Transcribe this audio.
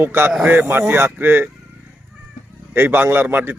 বুক আঁকড়ে, মাটি আঁকড়ে এই বাংলার মাটি।